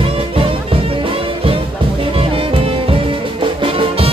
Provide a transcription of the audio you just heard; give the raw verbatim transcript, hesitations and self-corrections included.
(no speech)